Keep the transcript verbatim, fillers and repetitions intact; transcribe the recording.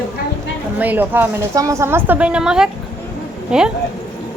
મહિલો ખાવા માંડ્યો. સમોસા મસ્ત બન્યા મહેક, હે?